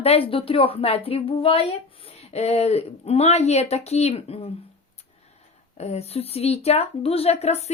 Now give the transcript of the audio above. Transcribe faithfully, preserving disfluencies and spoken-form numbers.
Десь до трьох метрів буває. Е, Має такі м, е, суцвіття дуже красиві.